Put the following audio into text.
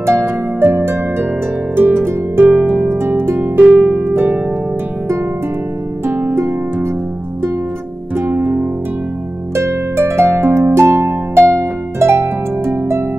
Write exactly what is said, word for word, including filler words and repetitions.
(no speech)